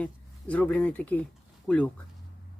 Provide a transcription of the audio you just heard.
Зроблений такий кульок.